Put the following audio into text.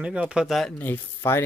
Maybe I'll put that in a fighting.